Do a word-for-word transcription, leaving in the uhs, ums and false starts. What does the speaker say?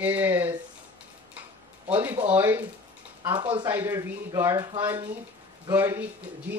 Is olive oil, apple cider vinegar, honey, garlic, ginger.